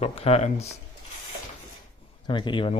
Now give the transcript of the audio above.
Got curtains to make it even